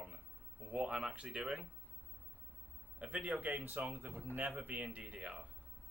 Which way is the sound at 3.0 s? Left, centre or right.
Right.